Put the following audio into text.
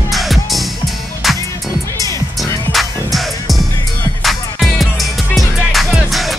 City back.